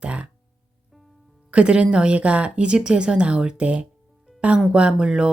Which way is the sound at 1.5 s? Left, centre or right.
Centre.